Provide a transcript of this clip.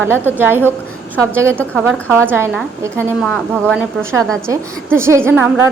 তো যাই হোক, সব জায়গায় তো খাবার খাওয়া যায় না, এখানে মা ভগবানের প্রসাদ আছে, তো সেই জন্য আমরা।